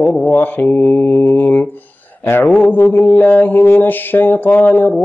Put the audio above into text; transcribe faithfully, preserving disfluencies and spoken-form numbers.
الرحيم. أعوذ بالله من الشيطان.